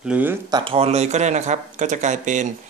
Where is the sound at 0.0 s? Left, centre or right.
Centre.